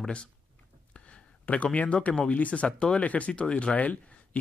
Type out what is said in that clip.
Recomiendo que movilices a todo el ejército de Israel y